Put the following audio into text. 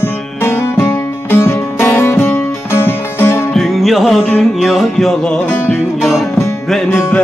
Dünya dünya yalan dünya, beni.